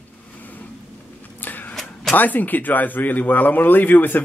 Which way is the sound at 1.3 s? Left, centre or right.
Left.